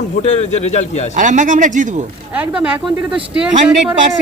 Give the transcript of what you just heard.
ভোটের যে রেজাল্ট কি আছে? আরামবাগ আমরা জিতবো। একদম, এখন থেকে তো স্টেট 100%।